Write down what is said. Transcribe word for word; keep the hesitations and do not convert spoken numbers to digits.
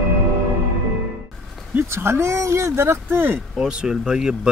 ये छाले हैं, ये दरख्त है। और सुहेल भाई ये।